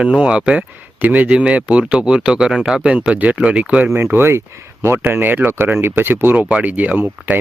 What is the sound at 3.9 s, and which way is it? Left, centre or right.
Speech, right.